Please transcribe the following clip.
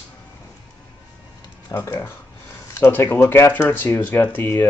Okay. So I'll take a look after and see who's got the